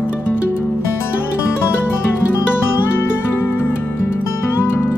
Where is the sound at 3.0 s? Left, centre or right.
Left.